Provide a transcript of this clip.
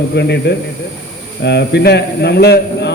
വേണ്ടിയിട്ട്. പിന്നെ നമ്മൾ